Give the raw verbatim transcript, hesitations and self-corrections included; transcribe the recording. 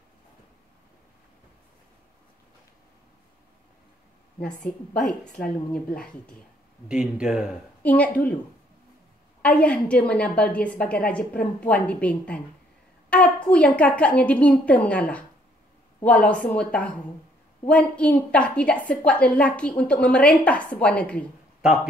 Nasib baik selalu menyebelahi dia. Dinda. Ingat dulu, ayahanda menabal dia sebagai raja perempuan di Bentan. Aku yang kakaknya diminta mengalah. Walau semua tahu, Wan Intah tidak sekuat lelaki untuk memerintah sebuah negeri. Tapi